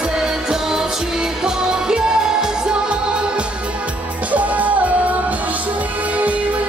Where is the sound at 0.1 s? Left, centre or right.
Centre.